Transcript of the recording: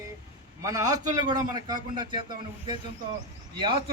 మన ఆస్తులను కూడా మనకు కాకుండా చేద్దామనే ఉద్దేశంతో ఈ ఆస్తులు.